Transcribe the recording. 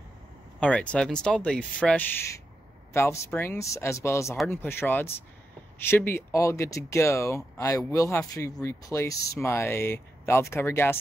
Alright, so I've installed the fresh valve springs as well as the hardened pushrods. Should be all good to go. I will have to replace my valve cover gasket.